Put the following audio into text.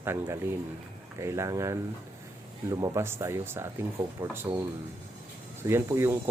Tanggalin. Kailangan lumabas tayo sa ating comfort zone. So yan po yung